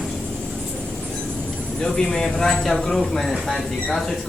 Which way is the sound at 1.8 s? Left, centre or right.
Centre.